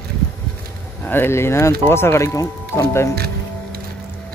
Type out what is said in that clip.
அது இல்லைன்னா தோசை கிடைக்கும் சம்டைம்.